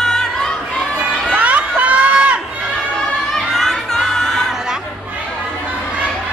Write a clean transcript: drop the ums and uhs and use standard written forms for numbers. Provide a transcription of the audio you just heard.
อะไรนะ